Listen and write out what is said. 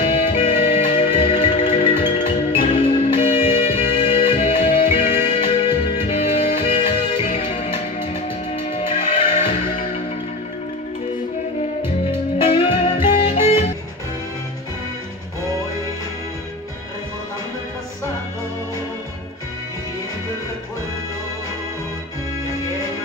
Voy recordando el pasado, viviendo el recuerdo de aquellos.